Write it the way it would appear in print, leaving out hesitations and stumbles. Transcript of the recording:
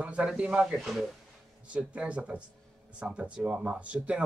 そのチャリティーマーケットで出店者さんたちは、まあ、出店が。